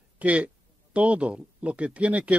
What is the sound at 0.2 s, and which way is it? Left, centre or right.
Speech, right.